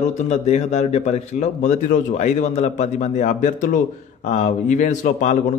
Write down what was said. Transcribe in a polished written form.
జరుగుతున్న దేహదారుఢ్య పరీక్షల్లో మొదటి రోజు 510 మంది అభ్యర్థులు ఈవెంట్స్లో పాల్గొని.